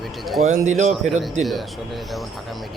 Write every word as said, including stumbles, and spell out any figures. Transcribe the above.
Coin দিল, ফেরত দিল। আসলে এটা ঢাকা।